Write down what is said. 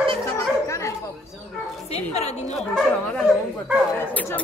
Sembra di no. Ma tanto comunque qua.